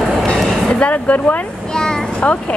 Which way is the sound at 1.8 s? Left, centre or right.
Left.